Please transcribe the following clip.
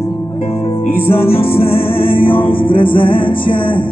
I zaniosę ją w prezencie.